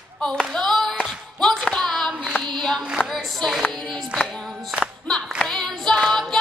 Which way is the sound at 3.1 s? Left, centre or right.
Centre.